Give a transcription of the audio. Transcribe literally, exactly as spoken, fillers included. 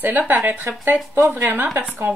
Celle-là paraîtrait peut-être pas vraiment parce qu'on